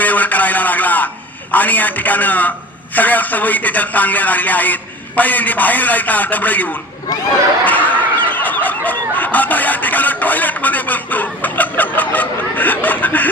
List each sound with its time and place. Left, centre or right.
0.0 s radio: left
1.5 s speech: left
7.6 s snicker: left